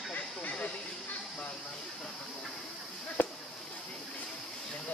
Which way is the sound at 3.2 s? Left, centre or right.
Left.